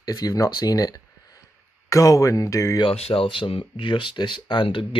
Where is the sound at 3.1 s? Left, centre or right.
Left.